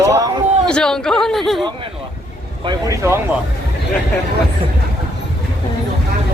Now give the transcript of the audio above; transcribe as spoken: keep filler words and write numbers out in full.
สองคน สองแม่นบ่ ไปผู้ที่สองบ่